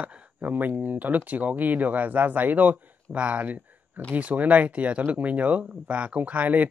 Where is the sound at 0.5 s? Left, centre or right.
Right.